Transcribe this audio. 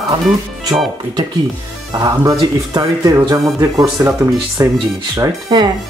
আলুর চপ, এটা কি আমরা যে ইফতারিতে রোজার মধ্যে করছিলাম তুমি সেম জিনিস, রাইট? হ্যাঁ।